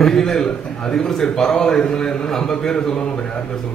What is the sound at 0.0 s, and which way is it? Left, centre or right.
A man's voice, centre.